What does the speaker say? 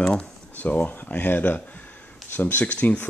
So I had some 16-foot.